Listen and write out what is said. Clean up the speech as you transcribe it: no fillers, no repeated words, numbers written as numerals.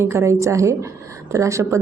करायचं आहे. तर अशा.